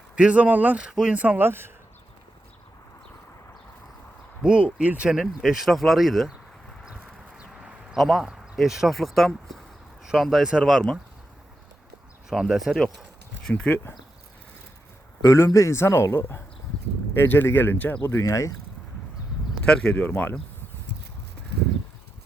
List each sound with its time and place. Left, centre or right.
0.2 s speech: centre
1.4 s speech: right
4.4 s speech: centre
5.4 s speech: centre
7.3 s a sound: centre
8.0 s speech: centre
12.3 s speech: centre
13.6 s speech: left
15.2 s speech: left
17.2 s speech: left
18.2 s speech: left
19.6 s speech: centre